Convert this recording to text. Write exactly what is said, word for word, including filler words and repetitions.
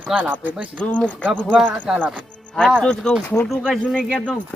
કાલ આપે બસ. જો હું ગભા કાલ આપે. સાચું જ કહું, ખોટું કશું નહીં કહેતો.